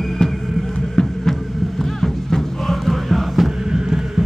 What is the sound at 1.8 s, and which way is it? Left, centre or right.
Music, centre.